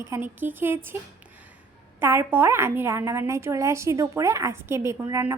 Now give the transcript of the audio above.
এখানে কি খেয়েছি। তারপর আমি রান্নাবান্নায় চলে আসি দুপুরে। আজকে বেগুন রান্না।